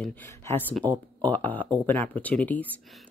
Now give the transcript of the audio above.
Has some open opportunities.